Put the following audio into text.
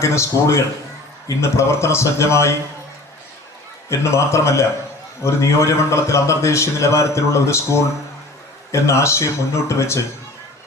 സ്കൂളുകൾ ഇന്ന് പ്രവർത്തന സജ്ജമായി എന്ന് മാത്രമല്ല, ഒരു നിയോജകമണ്ഡലത്തിൽ അന്തർദേശീയ നിലവാരത്തിലുള്ള ഒരു സ്കൂൾ എന്ന ആശയം മുന്നോട്ട് വെച്ച്.